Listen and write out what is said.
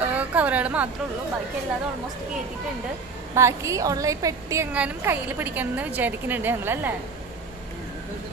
കവറുകൾ മാത്രമേ ഉള്ളൂ. ബാക്കി എല്ലാതും ഓൾമോസ്റ്റ് കയറ്റിയിട്ടുണ്ട്. ബാക്കി ഉള്ള ഈ പെട്ടി എങ്ങാനും കയ്യിൽ പിടിക്കണമെന്ന് വിചാരിക്കുന്നുണ്ട് ഞങ്ങളല്ലേ.